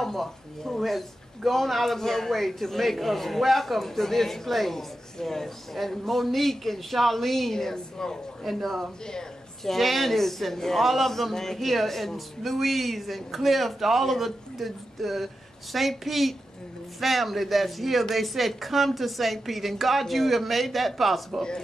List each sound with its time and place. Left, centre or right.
0.0 s a man's voice: centre
7.5 s a woman's voice: centre
8.5 s a man's voice: centre
9.7 s a man's voice: centre